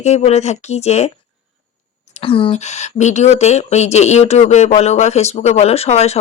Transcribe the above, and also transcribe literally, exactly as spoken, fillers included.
বলে থাকি যে ভিডিওতে, এই যে ইউটিউবে বলো বা ফেসবুকে বলো, সবাই।